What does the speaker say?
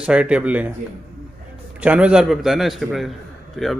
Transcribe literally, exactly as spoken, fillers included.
Side table हैं। पचानवे हज़ार रुपये बताया ना इसके प्राइस। तो ये आप।